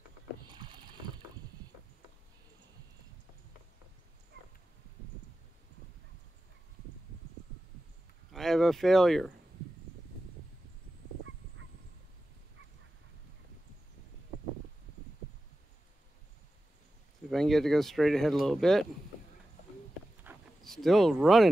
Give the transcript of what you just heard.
I have a failure. See if I can get to go straight ahead a little bit. Still running.